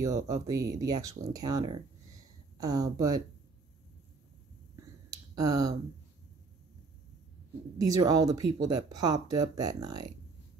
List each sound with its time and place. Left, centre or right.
0.0 s speech: centre
4.7 s finger snapping: centre
7.8 s speech: centre